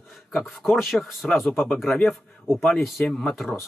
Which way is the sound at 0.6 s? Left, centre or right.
Centre.